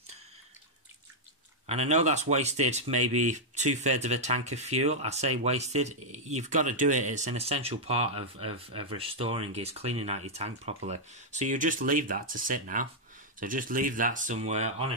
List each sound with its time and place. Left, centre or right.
1.7 s speech: centre